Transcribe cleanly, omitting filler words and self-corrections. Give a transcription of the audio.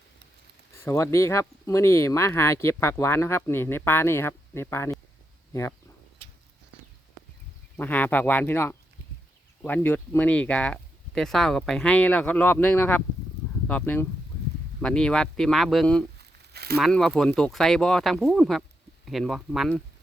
สวัสดีครับมื้อนี้มาหาเก็บผักหวานนะครับ นี่ในป่านี่ครับ ในป่านี่ นี่ครับ มาหาผักหวานพี่น้อง วันหยุดมื้อนี้ก็แต่เช้าก็ไปให้แล้วก็รอบนึงนะครับ รอบนึง บัดนี้วัดที่มาเบิง มันว่าฝนตกใส่บ่ทางพูนครับ เห็นบ่มัน